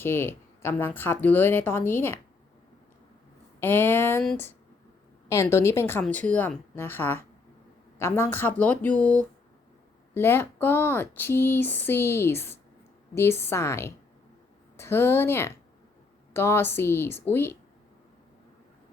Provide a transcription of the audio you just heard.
เคกำลังขับอยู่เลยในตอนนี้เนี่ย And ตัวนี้เป็นคำเชื่อมนะคะกำลังขับรถอยู่ และก็ she sees this sign เธอเนี่ย ก็ sees อุ๊ย